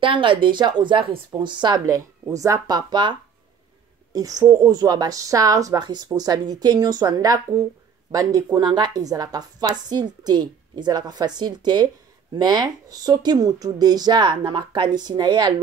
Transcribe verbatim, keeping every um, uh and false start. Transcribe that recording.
Tanga déjà oza responsable, oza papa, il faut ozwa bacharge, baresponsabilité nyonso ya ndako. Bandeko na nga, ezalaka facile te, ezalaka facile te. Mais soki mutu déjà na makanisi na ye.